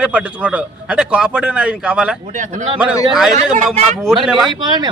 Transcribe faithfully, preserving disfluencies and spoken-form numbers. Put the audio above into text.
పట్టించుకున్నాడు అంటే కాపాడిన ఆయన కావాలా? మరి ఆయన మాకు ఓట్లు లేవా?